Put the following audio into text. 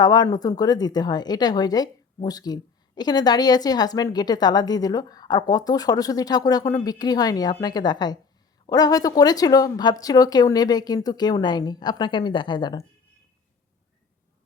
আবার নতুন করে দিতে হয়, এটা হয়ে যায় মুশকিল। এখানে দাঁড়িয়ে আছে, হাজব্যান্ড গেটে তালা দিয়ে দিল। আর কত সরস্বতী ঠাকুর এখনও বিক্রি হয়নি, আপনাকে দেখায়। ওরা হয়তো করেছিল, ভাবছিল কেউ নেবে, কিন্তু কেউ নেয়নি। আপনাকে আমি দেখাই, দাঁড়ান।